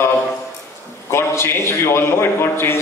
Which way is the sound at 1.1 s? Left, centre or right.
Left.